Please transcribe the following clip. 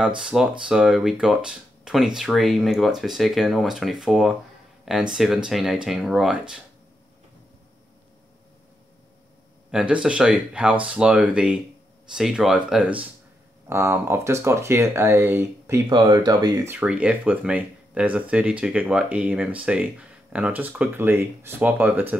Slot, so we got 23 megabytes per second, almost 24, and 17, 18 write. And just to show you how slow the C drive is, I've just got here a Pipo W3F with me that is a 32 gigabyte eMMC, and I'll just quickly swap over to